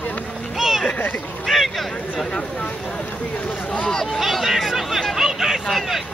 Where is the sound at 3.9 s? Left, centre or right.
Centre.